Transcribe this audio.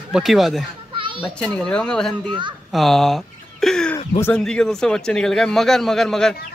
पक्की बात है। बच्चे निकल गए होंगे बसंती के। हाँ बसंती के दोस्तों बच्चे निकल गए, मगर मगर मगर।